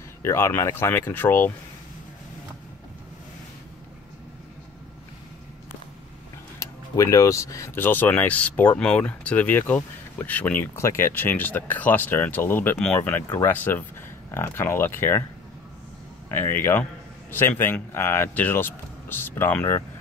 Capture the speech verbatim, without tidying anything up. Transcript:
Your automatic climate control. Windows. There's also a nice sport mode to the vehicle, which when you click it changes the cluster. It's a little bit more of an aggressive, uh, kind of look here. There you go. Same thing, uh, digital sp- speedometer.